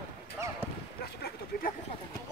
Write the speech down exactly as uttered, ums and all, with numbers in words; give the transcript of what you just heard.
Pleacă, pleacă, pleacă, pleacă în spate.